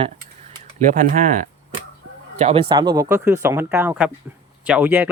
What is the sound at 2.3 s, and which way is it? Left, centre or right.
Speech, right.